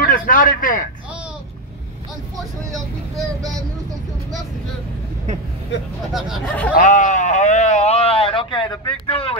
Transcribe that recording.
Does not advance. Unfortunately, I'll be the bearer of bad news. Don't kill the messenger. All right, okay, the big dueling.